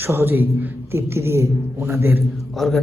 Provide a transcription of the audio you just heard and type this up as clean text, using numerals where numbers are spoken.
সহজেই তৃপ্তি দিয়ে ওনাদের।